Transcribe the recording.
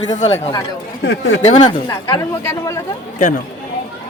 তলায় খাবো। দেবে না তো? না, কারণ কেন বলো তো? কেন?